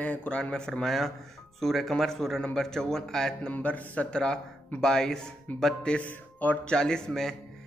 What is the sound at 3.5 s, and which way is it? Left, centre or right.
Speech, left.